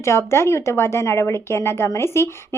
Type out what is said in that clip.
ಜವಾಬ್ದಾರಿಯುತವಾದ ನಡವಳಿಕೆಯನ್ನು ಗಮನಿಸಿ.